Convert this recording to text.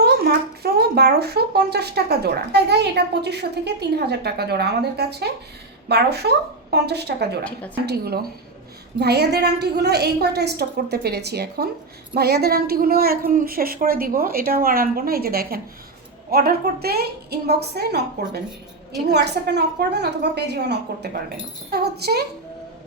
মাত্র 1250 টাকা জোড়া। জায়গায় এটা 2500 থেকে 3000 টাকা জোড়া, আমাদের কাছে 1250 টাকা জোড়া। ঠিক আছে। আংটিগুলো, ভাইয়াদের আংটিগুলো এই কয়টা স্টক করতে পেরেছি এখন। ভাইয়াদের আংটিগুলো এখন শেষ করে দিব, এটাও আর আনবো না। এই যে দেখেন, অর্ডার করতে ইনবক্সে নক করবেন, ইমো হোয়াটসঅ্যাপে নক করবেন অথবা পেজেও নক করতে পারবেন। এটা হচ্ছে।